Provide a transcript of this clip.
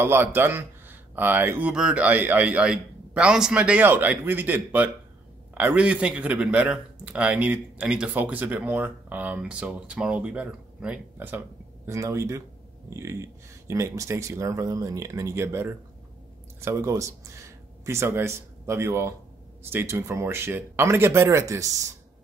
A lot done. I Ubered. I balanced my day out. I really did, but I really think it could have been better. I need to focus a bit more. So tomorrow will be better, right? That's how. Isn't that what you do? You make mistakes, you learn from them, and then you get better. That's how it goes. Peace out, guys. Love you all. Stay tuned for more shit. I'm gonna get better at this.